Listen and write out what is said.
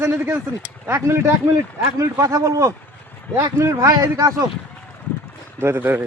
এদিকে আসেন। এক মিনিট, এক মিনিট, এক মিনিট, কথা বলবো। এক মিনিট ভাই, এদিকে আসো। ধরে ধরে।